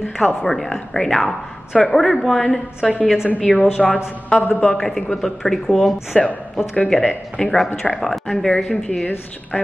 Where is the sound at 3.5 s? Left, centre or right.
Left.